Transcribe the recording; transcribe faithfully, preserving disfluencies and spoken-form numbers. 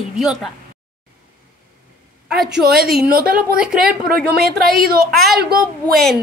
Idiota. Acho, Eddie, no te lo puedes creer, pero yo me he traído algo bueno.